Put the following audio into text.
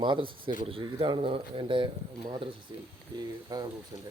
മാതൃസസ്യത്തെക്കുറിച്ച് ഇതാണ് എന്റെ മാതൃസസ്യം, ഈ ഡ്രാഗൺ ഫ്രൂട്ട്സിന്റെ.